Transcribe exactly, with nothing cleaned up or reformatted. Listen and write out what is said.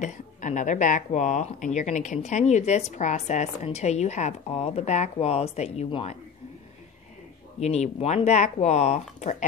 Another back wall, and you're gonna continue this process until you have all the back walls that you want. You need one back wall for